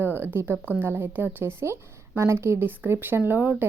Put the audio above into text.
దీపపు కుందలు అయితే వచ్చేసి మనకి డిస్క్రిప్షన్లో.